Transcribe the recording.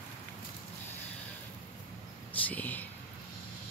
See.